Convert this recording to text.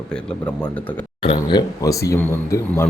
பேரில் பிரம்மாண்டத்தை கட்டுறாங்க. வசியம் வந்து மன.